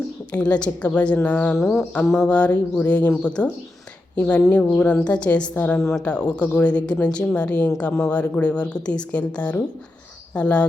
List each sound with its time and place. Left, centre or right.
0.3 s a woman's voice: centre
1.5 s music: centre
1.8 s a woman's voice: centre